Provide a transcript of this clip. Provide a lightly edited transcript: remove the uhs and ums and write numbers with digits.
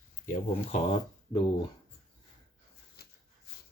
เดี๋ยวผมขอดู